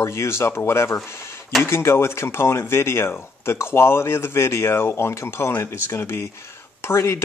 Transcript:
Used up or whatever, you can go with Komponent Video. The quality of the video on Komponent is going to be pretty